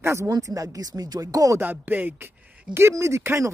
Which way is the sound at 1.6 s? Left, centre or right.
Right.